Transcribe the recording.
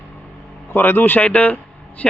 കുറേ ദിവസമായിട്ട്.